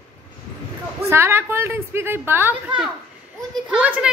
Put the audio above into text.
सारा cold drinks P गई बाप। कुछ नहीं।